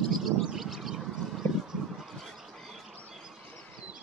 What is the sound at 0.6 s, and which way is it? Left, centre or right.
Vehicle, centre.